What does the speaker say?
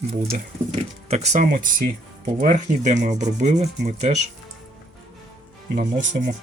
Буде. Так само ці поверхні, де ми обробили, ми теж наносимо.